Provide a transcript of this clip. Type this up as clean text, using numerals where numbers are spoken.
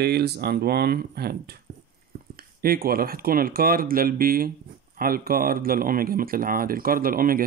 Tails and one head equal، رح تكون ال card لل B على ال card لل omega مثل العادة. ال card لل omega.